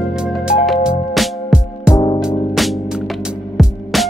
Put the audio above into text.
(no speech)